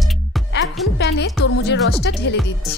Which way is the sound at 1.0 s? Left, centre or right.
Left.